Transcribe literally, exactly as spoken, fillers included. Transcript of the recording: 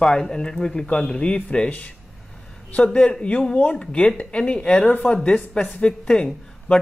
File and let me click on refresh. So there you won't get any error for this specific thing, but